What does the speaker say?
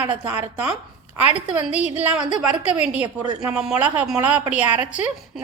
அர்த்தம். அடுத்து வந்து இதெல்லாம் வந்து வறுக்க வேண்டிய பொருள். நம்ம மிளகா பொடியை அரைச்சி.